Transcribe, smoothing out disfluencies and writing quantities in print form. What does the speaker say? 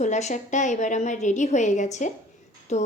ছোলা শাকটা এবার আমার রেডি হয়ে গেছে। তো।